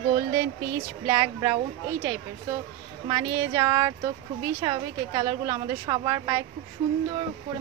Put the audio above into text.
Golden, pitch, black, brown এই টাইপের। So মানিয়ে যাওয়ার তো খুবই স্বাভাবিক। এই কালারগুলো আমাদের সবার পায়ে খুব সুন্দর করে।